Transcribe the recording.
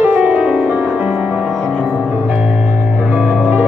(no speech)